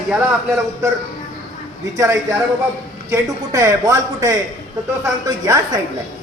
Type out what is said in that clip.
याला आपल्याला उत्तर विचारायचं, अरे बाबा, चेंडू कुठे आहे, बॉल कुठे आहे? तर तो सांगतो या साईडला आहे.